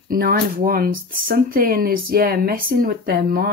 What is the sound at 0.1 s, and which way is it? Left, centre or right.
Speech, right.